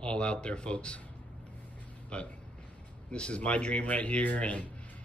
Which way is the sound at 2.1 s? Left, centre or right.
Left.